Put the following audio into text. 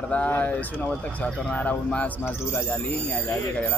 Verdad es una vuelta que se va a tornar aún más dura ya línea, ya llegaría a la